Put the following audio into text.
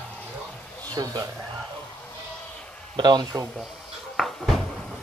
Sugar. Brown sugar.